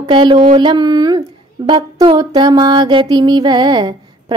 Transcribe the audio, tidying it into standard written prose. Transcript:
கலோலம் பக்தோத்தமாகதிமிவ.